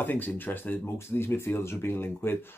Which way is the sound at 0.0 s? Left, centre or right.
Left.